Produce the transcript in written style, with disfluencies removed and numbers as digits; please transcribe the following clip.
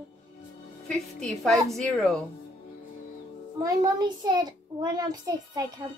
50, 50. My mommy said when I'm 6 I can.